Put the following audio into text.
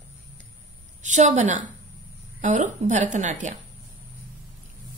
ಶೋಭನಾ ಅವರು ಭರತನಾಟ್ಯ.